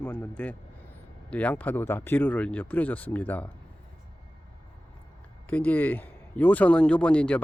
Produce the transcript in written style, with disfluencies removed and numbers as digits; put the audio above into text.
심었는데 이제 양파도 다 비료를 이제 뿌려줬습니다. 그 이제 요소는 요번에 이제.